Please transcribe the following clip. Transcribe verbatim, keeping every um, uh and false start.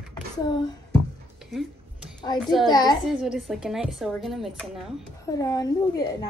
So Okay. I did that. so This is what it's looking like. So we're gonna mix it now. Hold on, we'll get it now.